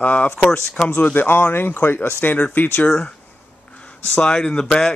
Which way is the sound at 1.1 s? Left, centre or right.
Left.